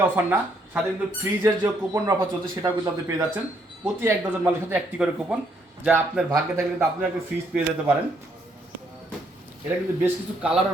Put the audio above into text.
Offer না, সাথে কিন্তু ফ্রিজের যে কুপন অফার চলছে সেটাও কিন্তু আপনি পেয়ে যাচ্ছেন। প্রতি এক ডজন মালের সাথে একটি করে কুপন, যা আপনার ভাগ্যে থাকলে কিন্তু আপনি একটা ফ্রিজ পেয়ে যেতে পারেন। এটা কিন্তু বেশ কিছু কালারও।